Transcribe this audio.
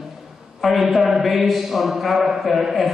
Are in turn based on character,